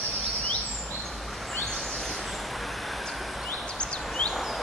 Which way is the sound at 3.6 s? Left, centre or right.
Centre.